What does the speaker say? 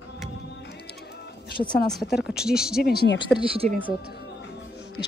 Jeszcze cena sweterka 39, nie, 49 zł.